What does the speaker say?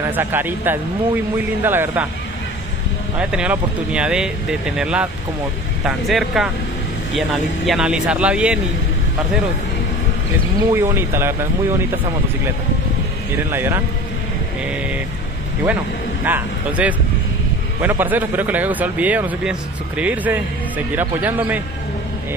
Esa carita es muy muy linda, la verdad. No había tenido la oportunidad de tenerla como tan cerca y analizarla bien. Y, parceros, es muy bonita, la verdad, es muy bonita esta motocicleta. Mírenla, ¿verdad? Y bueno, nada, entonces, bueno, parceros, espero que les haya gustado el video. No se olviden suscribirse, seguir apoyándome.